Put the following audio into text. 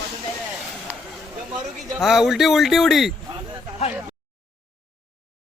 हा, उलटी उलटी उडी.